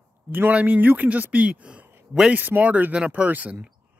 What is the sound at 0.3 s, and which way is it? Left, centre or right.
Speech, right.